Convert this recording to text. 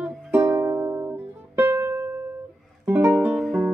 (no speech)